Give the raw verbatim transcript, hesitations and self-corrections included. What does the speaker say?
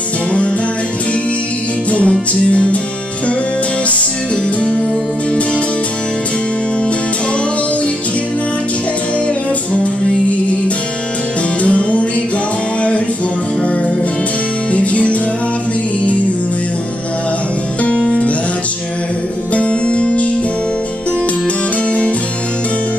For my people to pursue. Oh, you cannot care for me, no regard for her. If you love me, you will love the church.